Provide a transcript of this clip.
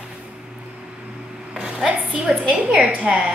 Let's see what's in here, Ted.